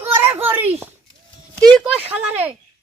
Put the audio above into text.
করে করিস। কি কর শালা রে?